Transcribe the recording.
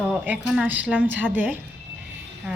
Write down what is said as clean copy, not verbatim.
তো এখন আসলাম ছাদে।